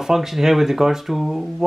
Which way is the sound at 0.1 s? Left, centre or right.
Centre.